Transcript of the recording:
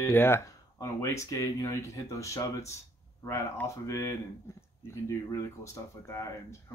Yeah. On a wake skate, you know, you can hit those shove-its right off of it, and you can do really cool stuff with that. And